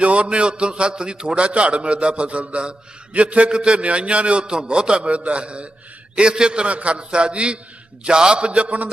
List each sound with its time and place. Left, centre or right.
0.0 s a man's voice: right